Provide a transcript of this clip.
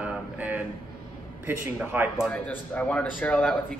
and pitching the high bundle. I wanted to share all that with you.